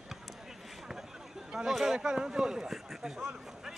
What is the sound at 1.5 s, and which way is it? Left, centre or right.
Speech, centre.